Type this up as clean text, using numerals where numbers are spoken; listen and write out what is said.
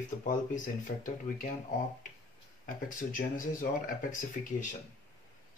If the pulp is infected, we can opt apexogenesis or apexification.